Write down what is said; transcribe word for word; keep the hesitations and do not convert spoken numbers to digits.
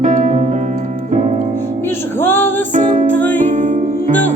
Між голосом твоїм.